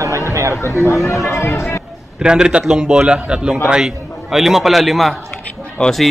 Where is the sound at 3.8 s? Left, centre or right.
Centre.